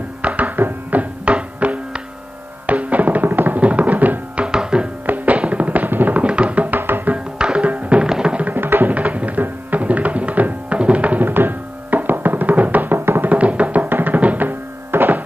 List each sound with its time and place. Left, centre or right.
0.2 s music: right
0.6 s music: right
1.2 s music: right
4.5 s music: centre
5.0 s music: right
6.2 s music: right
6.8 s music: right
7.3 s music: centre
8.5 s music: right
8.9 s music: right
11.2 s music: right
13.3 s music: right